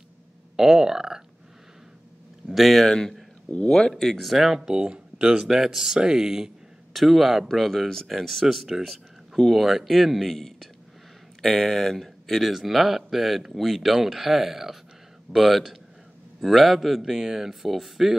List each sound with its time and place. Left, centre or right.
0.6 s speech: centre
2.5 s speech: centre
2.9 s speech: centre
3.9 s speech: centre
4.3 s speech: centre
4.6 s speech: right
5.4 s speech: centre
6.9 s speech: centre